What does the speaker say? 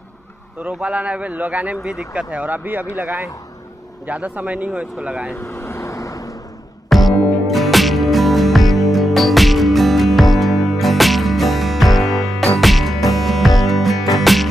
तो रोपा लगाने में भी दिक्कत है। और अभी अभी लगाए, ज़्यादा समय नहीं हो इसको लगाए।